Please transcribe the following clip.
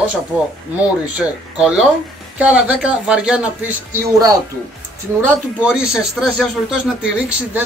Από μούρι σε κολό και άλλα 10 βαριά να πεις η ουρά του. Την ουρά του μπορεί σε στρες για περιπτώσει να τη ρίξει, δεν.